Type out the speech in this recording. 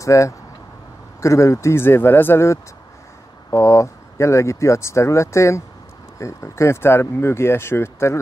Körülbelül 10 évvel ezelőtt a jelenlegi piac területén, könyvtár mögé eső